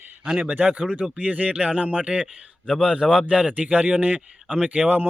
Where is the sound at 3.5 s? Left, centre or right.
Right.